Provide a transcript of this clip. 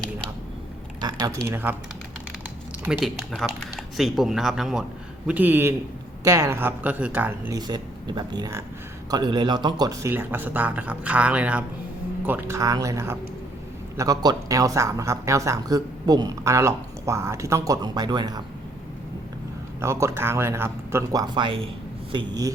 นะครับอ่ะ LT นะครับ ไม่ติดนะครับ 4 ปุ่มนะครับทั้งหมด วิธีแก้นะครับก็คือการรีเซ็ตแบบนี้นะฮะ ก่อนอื่นเลยเราต้องกด select และ start นะครับ ค้างเลยนะครับ กดค้างเลยนะครับ แล้วก็กด L3 นะครับ L3 คือปุ่ม analog ขวาที่ต้องกดลงไปด้วยนะครับ แล้วก็กดค้างไว้เลยนะครับ จนกว่าไฟสี